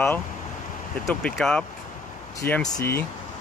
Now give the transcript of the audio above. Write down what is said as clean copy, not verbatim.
Je to pickup GMC.